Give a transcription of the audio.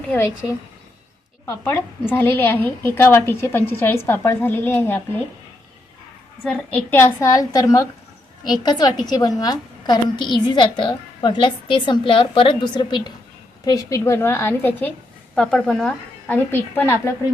ठेवायचे. पापड झालेले आहे. एका वाटीचे 45 पापड झालेले आहे आपले. जर एकटे असाल तर मग एकाच वाटीचे बनवा, कारण की इझी जातं. वाटल्यास ते संपल्यावर परत दुसरं पीठ, फ्रेश पीठ बनवा आणि त्याचे पापड बनवा. आणि पीठ पण आपलं.